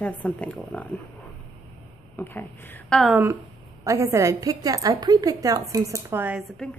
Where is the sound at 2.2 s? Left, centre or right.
Centre.